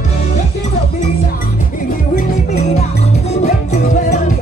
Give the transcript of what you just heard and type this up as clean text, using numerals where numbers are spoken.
Make you really mean. Make you better.